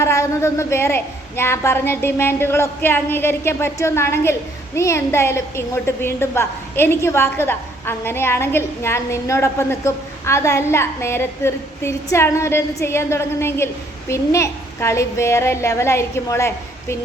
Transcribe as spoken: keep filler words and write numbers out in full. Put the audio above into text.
ആകുന്നതൊന്ന് വേറെ. ഞാൻ പറഞ്ഞ ഡിമാൻഡുകളൊക്കെ അംഗീകരിക്കാൻ പറ്റുമെന്നാണെങ്കിൽ നീ എന്തായാലും ഇങ്ങോട്ട് വീണ്ടും വാ, എനിക്ക് വാക്കുതാ. അങ്ങനെയാണെങ്കിൽ ഞാൻ നിന്നോടൊപ്പം നിൽക്കും. അതല്ല, നേരെ തിരിച്ചാണ് ഓരോന്ന് ചെയ്യാൻ തുടങ്ങുന്നതെങ്കിൽ പിന്നെ കളി വേറെ ലെവലായിരിക്കും മോളെ. പിന്നെ.